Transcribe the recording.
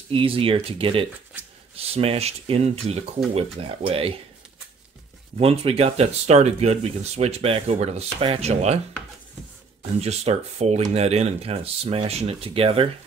Easier to get it smashed into the Cool Whip that way. Once we got that started good, we can switch back over to the spatula and just start folding that in and kind of smashing it together.